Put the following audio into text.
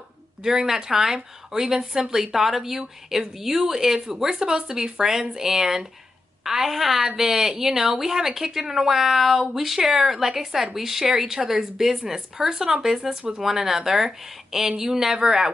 during that time or even simply thought of you, if we're supposed to be friends and I haven't, you know, we haven't kicked it in a while. We share, like I said, we share each other's business, personal business with one another, and you never at